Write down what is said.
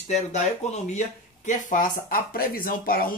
Ministério da Economia que faça a previsão para um